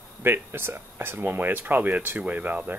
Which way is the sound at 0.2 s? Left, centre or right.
Right.